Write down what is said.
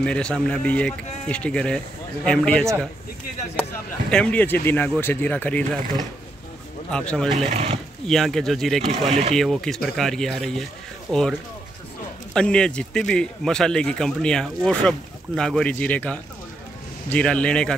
मेरे सामने अभी एक स्टिकर है MDH का। MDH यदि नागौर से जीरा खरीद रहा है तो आप समझ लें यहाँ के जो जीरे की क्वालिटी है वो किस प्रकार की आ रही है। और अन्य जितनी भी मसाले की कंपनियाँ वो सब नागौरी जीरे का जीरा लेने का।